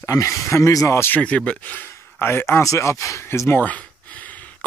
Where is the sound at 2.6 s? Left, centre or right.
Left.